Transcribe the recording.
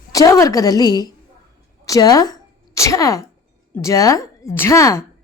ಚ ವರ್ಗದಲ್ಲಿ ಚ, ಛ, ಜ, ಝ.